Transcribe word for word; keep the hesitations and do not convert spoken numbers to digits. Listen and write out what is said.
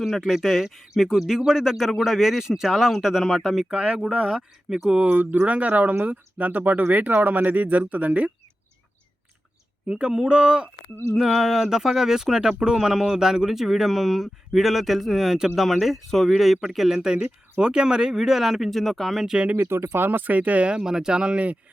ఉన్నట్లయితే మీకు దిగుబడి దగ్గర కూడా వేరియేషన్ చాలా ఉంటుంది అనమాట. మీ కాయ కూడా మీకు దృఢంగా రావడము, దాంతోపాటు వెయిట్ రావడం అనేది జరుగుతుందండి. ఇంకా మూడో దఫాగా వేసుకునేటప్పుడు మనము దాని గురించి వీడియో వీడియోలో తెలుసు చెప్దామండి. సో వీడియో ఇప్పటికే లెంత్ అయింది. ఓకే, మరి వీడియో ఎలా అనిపించిందో కామెంట్ చేయండి. మీ తోటి ఫార్మర్స్కి అయితే మన ఛానల్ని.